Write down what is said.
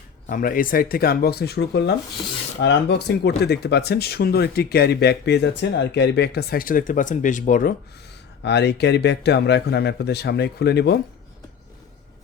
আমরা এই সাইড থেকে আনবক্সিং শুরু করলাম। আর আনবক্সিং করতে দেখতে পাচ্ছেন সুন্দর একটি ক্যারি ব্যাগ পেয়ে যাচ্ছেন। আর ক্যারি ব্যাগটা সাইজটা দেখতে পাচ্ছেন বেশ বড়। আর এই ক্যারি ব্যাগটা আমরা এখন আমি আপনাদের সামনে খুলে নিব।